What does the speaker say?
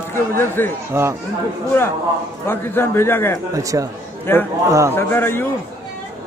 उसके वजह से उनको पूरा पाकिस्तान भेजा गया। अच्छा। क्या? हाँ। सदर अयूब।